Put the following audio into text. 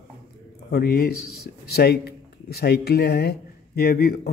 और ये साइकिल है, ये अभी।